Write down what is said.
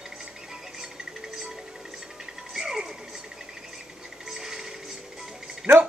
Nope.